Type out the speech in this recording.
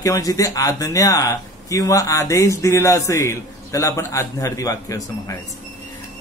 म्हणजे जिथे आज्ञा किंवा आदेश दिलेला असेल त्याला आपण आज्ञार्थी वाक्य असं म्हणायचं.